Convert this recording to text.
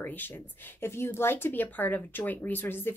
If you'd like to be a part of Joint Resources, if